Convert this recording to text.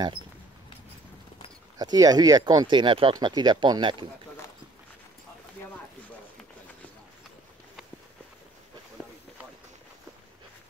Hát ilyen hülye konténert raknak ide pont nekünk. Mi a másikban rakjuk?